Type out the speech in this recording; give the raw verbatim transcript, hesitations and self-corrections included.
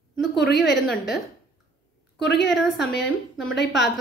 ഒന്ന് കുറുകി വരുന്നുണ്ട്. കുറുകി വരുന്ന സമയം നമ്മുടെ ഈ പാത്രം